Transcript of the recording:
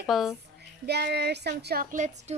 There are some chocolates too.